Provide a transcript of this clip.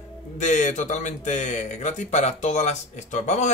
De totalmente gratis para todas las stores. Vamos a